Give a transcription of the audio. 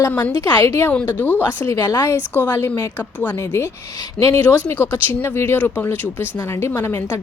మందికి ఐడియా ఉండదు అసలు ఇవి ఎలా వేసుకోవాలి మేకప్ అనేది. నేను ఈరోజు మీకు ఒక చిన్న వీడియో రూపంలో చూపిస్తున్నానండి. మనం ఎంత.